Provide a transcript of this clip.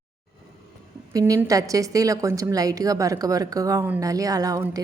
పిండిని టచ్ చేస్తే ఇలా కొంచెం లైట్గా బరక బరకగా ఉండాలి. అలా ఉంటే.